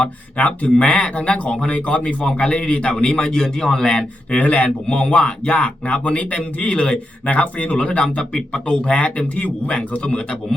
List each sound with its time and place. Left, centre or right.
0.3 s a man's voice: left
4.4 s a man's voice: left